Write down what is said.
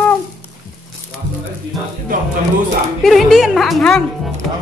Ito, sambusa. Pero hindi yan maanghang.